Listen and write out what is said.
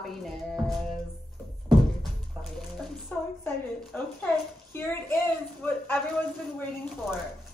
Happiness. Excited. I'm so excited. Okay, here it is, what everyone's been waiting for.